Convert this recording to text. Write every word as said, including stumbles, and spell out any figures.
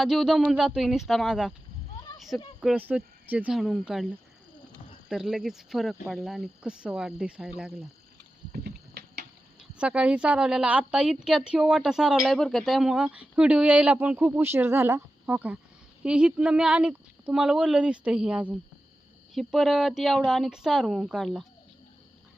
जीव दमून जातोय नुसता माझा. सगळं स्वच्छ झाडून काढलं तर लगेच फरक पडला आणि कसं वाट दिसायला लागला. सकाळी सारवलेला, आता इतक्यात ह्यो वाटा सारवलाय बरं का, त्यामुळं व्हिडिओ यायला पण खूप उशीर झाला. हो का, हे हिथनं मी आणि तुम्हाला ओलं दिसतंय ही अजून ही परत एवढा आणि सारवून काढला.